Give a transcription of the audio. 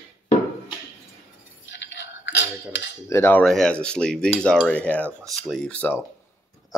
It already has a sleeve. These already have a sleeve, so.